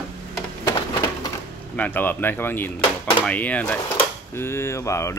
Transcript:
Màng tạo ẩm đây, các bác nhìn một con máy đây, cứ bảo.